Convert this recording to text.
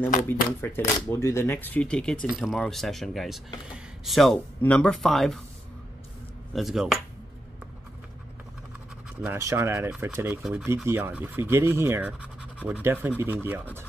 Then we'll be done for today. We'll do the next few tickets in tomorrow's session, guys. So, number 5. Let's go. Last shot at it for today. Can we beat the odds? If we get it here, we're definitely beating the odds.